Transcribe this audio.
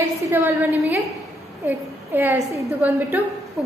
ಇದಾವಲ್ವ ನಿಮಗೆ? ಎಸ್, ಇದು ಬಂದ್ಬಿಟ್ಟು.